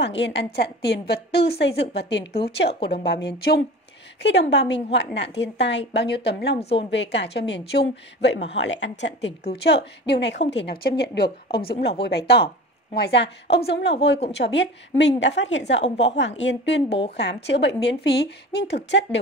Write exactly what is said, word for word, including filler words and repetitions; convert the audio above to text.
Hoàng Yên ăn chặn tiền vật tư xây dựng và tiền cứu trợ của đồng bào miền Trung. Khi đồng bào mình hoạn nạn thiên tai, bao nhiêu tấm lòng dồn về cả cho miền Trung, vậy mà họ lại ăn chặn tiền cứu trợ, điều này không thể nào chấp nhận được, ông Dũng Lò Vôi bày tỏ. Ngoài ra, ông Dũng Lò Vôi cũng cho biết mình đã phát hiện ra ông Võ Hoàng Yên tuyên bố khám chữa bệnh miễn phí, nhưng thực chất đều